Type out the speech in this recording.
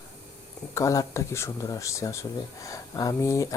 কালারটা কি সুন্দর আসছে আসলে। আমি।